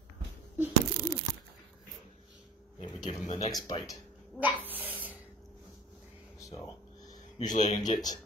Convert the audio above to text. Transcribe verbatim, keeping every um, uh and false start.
And we give him the next bite. Yes. So usually I can get